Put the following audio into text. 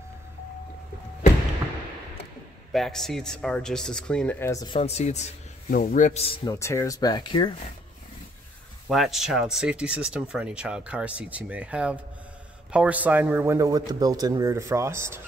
Back seats are just as clean as the front seats. No rips, no tears back here. Latch child safety system for any child car seats you may have. Power slide rear window with the built-in rear defrost.